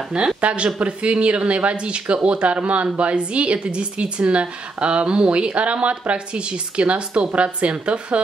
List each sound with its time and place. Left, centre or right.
0.4 s a woman's voice: right